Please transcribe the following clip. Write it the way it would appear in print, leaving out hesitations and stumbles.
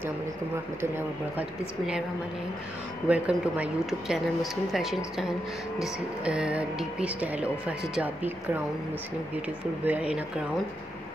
Assalamualaikum warahmatullahi wabarakatuh. Bismillahirrahmanirrahim. Welcome to my YouTube channel Muslim Fashion Style. This is DP style of a hijabi crown, Muslim beautiful wear in a crown.